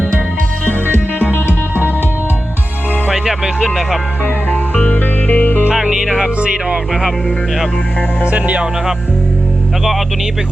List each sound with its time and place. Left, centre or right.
0.6 s music: left
3.1 s music: centre
4.5 s music: left
5.7 s music: centre
6.4 s speech: right
8.2 s music: right